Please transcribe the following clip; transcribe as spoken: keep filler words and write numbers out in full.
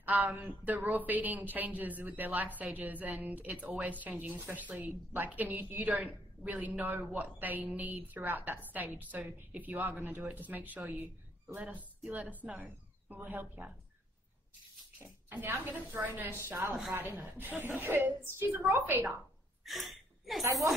Um, the raw feeding changes with their life stages, and it's always changing, especially like, and you, you don't really know what they need throughout that stage. So if you are gonna do it, just make sure you let us, you let us know. We'll help you. Okay. And now I'm gonna throw Nurse Charlotte right in it because she's a raw feeder. Yes. They walk